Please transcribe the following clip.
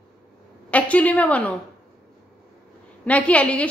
Actually में बनो, ना कि एलिगेशन।